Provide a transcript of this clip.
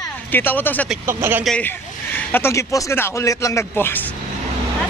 Kita mo tong sa TikTok dagan kay atong gi-post ko na ako late lang nag-post.